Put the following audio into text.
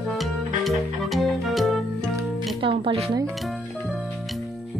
Ito ang palit na eh.